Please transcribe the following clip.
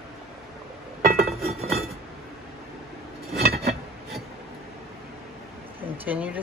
Continue to